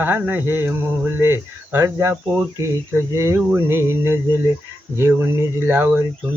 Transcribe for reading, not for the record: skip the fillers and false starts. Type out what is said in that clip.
हे मुले, अर्ध्या पोटीच जेवणी निजले, जेवण निजल्यावर तुम्ही.